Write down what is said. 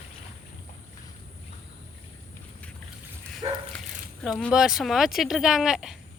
ரொம்ப வருஷமாக வச்சிட்ருக்காங்க.